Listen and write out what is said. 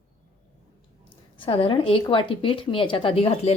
साधारण 1 वाटी पीठ मी याच्यात आधी घातलेलं.